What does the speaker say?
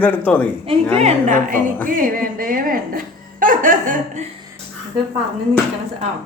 എടുത്തോ നീ. എനിക്ക് വേണ്ട, എനിക്ക് വേണ്ടേ വേണ്ട. ഇത് പറഞ്ഞ് നിക്കണ. ആ.